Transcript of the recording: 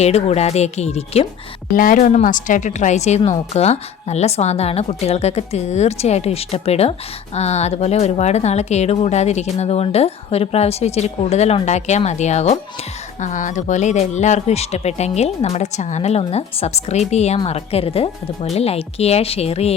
കേടുകൂടാതെയൊക്കെ ഇരിക്കും. എല്ലാവരും ഒന്ന് മസ്റ്റായിട്ട് ട്രൈ ചെയ്ത് നോക്കുക. നല്ല സ്വാദാണ്, കുട്ടികൾക്കൊക്കെ തീർച്ചയായിട്ടും ഇഷ്ടപ്പെടും. അതുപോലെ ഒരുപാട് നാൾ കേടുകൂടാതിരിക്കുന്നത് കൊണ്ട് ഒരു പ്രാവശ്യം ഇച്ചിരി കൂടുതൽ ഉണ്ടാക്കിയാൽ മതിയാകും. അതുപോലെ ഇതെല്ലാവർക്കും ഇഷ്ടപ്പെട്ടെങ്കിൽ നമ്മുടെ ചാനലൊന്ന് സബ്സ്ക്രൈബ് ചെയ്യാൻ മറക്കരുത്. അതുപോലെ ലൈക്ക് ചെയ്യുക, ഷെയർ ചെയ്യുക.